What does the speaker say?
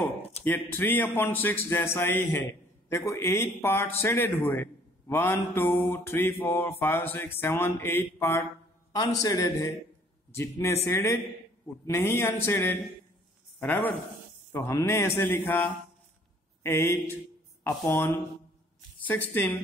ये 3/6 जैसा ही है। देखो 8 पार्ट शेडेड हुए, 1 2 3 4 5 6 7 8 पार्ट अनशेडेड है। जितने शेडेड उतने ही अनशेडेड, बराबर। तो हमने ऐसे लिखा 8/16।